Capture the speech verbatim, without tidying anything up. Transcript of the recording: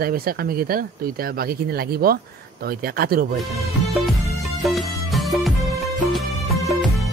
যাই পাইছে কামিকেইডাল। তো এতিয়া বাকীখিনি লাগিব, তো এতিয়া কাটি ৰ'ব এইখিনি।